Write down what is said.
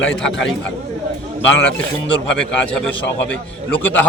বাংলায় থাকারই ভালো। বাংলাতে সুন্দরভাবে কাজ হবে, সব হবে, লোকে তো।